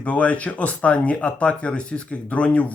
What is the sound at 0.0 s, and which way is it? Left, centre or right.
A man's voice, left.